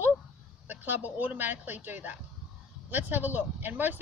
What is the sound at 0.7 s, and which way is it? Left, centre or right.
Speech, right.